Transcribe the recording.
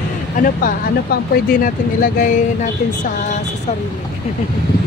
Ano pa? Ano pa ang pwede natin ilagay natin sa sarili?